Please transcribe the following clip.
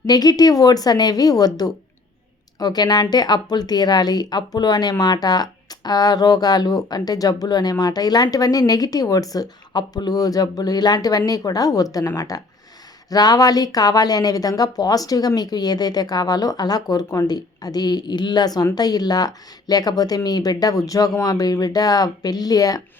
Negative words అనేవి వద్దు, ఓకేనా? అంటే అప్పులు తీరాలి, అప్పులు అనే మాట, రోగాలు అంటే జబ్బులు అనే మాట, ఇలాంటివన్నీ నెగిటివ్ వర్డ్స్. అప్పులు, జబ్బులు ఇలాంటివన్నీ కూడా వద్దన్నమాట. రావాలి, కావాలి అనే విధంగా పాజిటివ్గా మీకు ఏదైతే కావాలో అలా కోరుకోండి. అది ఇళ్ళ, సొంత ఇళ్ళ, లేకపోతే మీ బిడ్డ ఉద్యోగమా, మీ బిడ్డ పెళ్ళి.